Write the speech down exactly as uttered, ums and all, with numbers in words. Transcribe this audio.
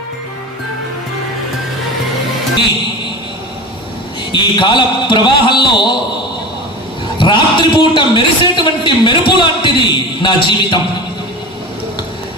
ఈ కాల ప్రవాహంలో రాత్రిపూట మెరిసేటువంటి మెరుపు లాంటిది నా జీవితం.